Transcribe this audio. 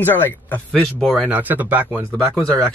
These are like a fish bowl right now, except the back ones. The back ones are actually